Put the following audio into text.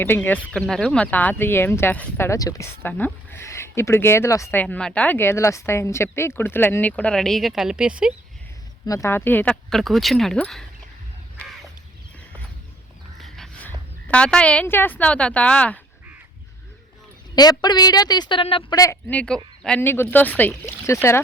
Meeting వేసుకున్నారు. మా తాతయ్య ఏం చేస్తాడో చూపిస్తాను. ఇప్పుడు గేదెలు వస్తాయన్నమాట. గేదెలు వస్తాయని చెప్పి కుడుతులన్నీ కూడా రెడీగా కలిపేసి మా తాతయ్య అయితే అక్కడ కూర్చున్నాడు. తాత ఏం చేస్తున్నావు తాత? ఎప్పుడు వీడియో తీస్తారన్నప్పుడే నీకు అన్నీ గుర్తొస్తాయి. చూసారా?